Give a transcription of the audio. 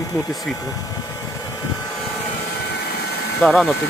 Вімкнути світло. Да, рано.